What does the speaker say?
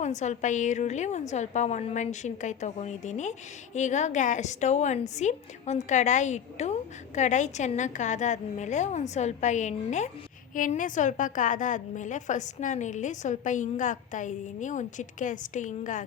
ಒಂದು ಸ್ವಲ್ಪ ಈರುಳ್ಳಿ, ಒಂದು ಸ್ವಲ್ಪ ಒಣಮೆಣ್ಸಿನ್ಕಾಯಿ ತೊಗೊಂಡಿದ್ದೀನಿ. ಈಗ ಸ್ಟೌವ್ ಅಂಟಿಸಿ ಒಂದು ಕಡಾಯಿ ಇಟ್ಟು, ಕಡಾಯಿ ಚೆನ್ನಾಗಿ ಕಾದಾದಮೇಲೆ ಒಂದು ಸ್ವಲ್ಪ ಎಣ್ಣೆ ಸ್ವಲ್ಪ ಕಾದಾದಮೇಲೆ ಫಸ್ಟ್ ನಾನಿಲ್ಲಿ ಸ್ವಲ್ಪ ಹಿಂಗೆ ಹಾಕ್ತಾಯಿದ್ದೀನಿ. ಒಂದು ಚಿಟಿಕೆ ಅಷ್ಟು ಹಿಂಗೆ.